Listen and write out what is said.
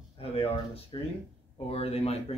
How they are on the screen, or they might bring.